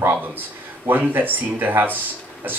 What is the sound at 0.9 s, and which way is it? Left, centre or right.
Speech, right.